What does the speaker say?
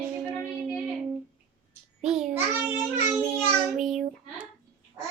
Viu, viu, viu.